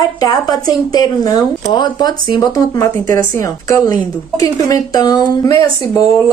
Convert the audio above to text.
Tá, pode ser inteiro não? Pode sim. Bota um tomate inteiro assim, ó. Fica lindo. Um pouquinho de pimentão, meia cebola.